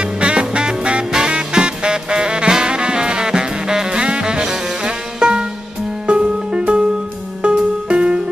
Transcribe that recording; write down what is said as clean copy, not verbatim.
(no speech)